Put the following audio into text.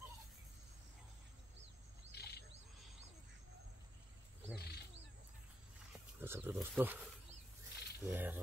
देख सकते हो दोस्तों, ये है।